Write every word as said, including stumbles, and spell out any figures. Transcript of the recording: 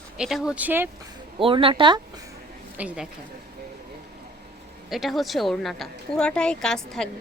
এটা হচ্ছে ওড়নাটা, এই দেখেন, এটা হচ্ছে ওড়নাটা, পুরাটাই কাজ থাকবে।